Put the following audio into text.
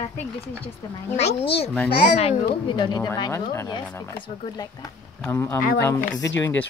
I think this is just the manual. Manual. Manual. Manual. We don't need the manual. Yes, because we're good like that. I'm videoing this.